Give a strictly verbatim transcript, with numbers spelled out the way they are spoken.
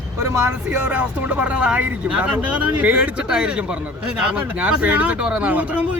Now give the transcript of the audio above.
ഒരു മാനസിക ഒരു അവസ്ഥ കൊണ്ട് പറഞ്ഞതായിരിക്കും. കാരണം പേടിച്ചിട്ടായിരിക്കും പറഞ്ഞത്. കാരണം ഞാൻ പേടിച്ചിട്ട് പറയുന്ന ആളാണ്. മൂത്രം പോയി.